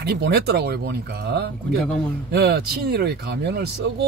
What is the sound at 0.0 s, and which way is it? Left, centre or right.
Speech, right.